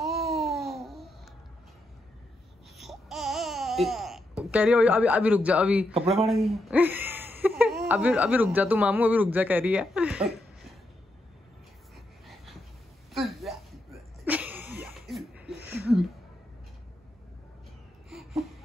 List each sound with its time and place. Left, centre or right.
0.0 s babbling: centre
2.8 s baby cry: centre
5.9 s speech: centre
6.2 s speech: centre
13.1 s a sound: centre